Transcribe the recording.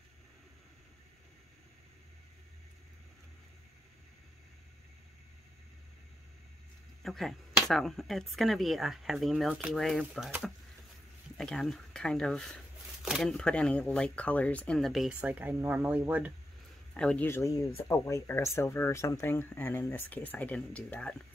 Okay, so it's going to be a heavy Milky Way, but again, kind of, I didn't put any light colors in the base like I normally would. I would usually use a white or a silver or something, and in this case I didn't do that.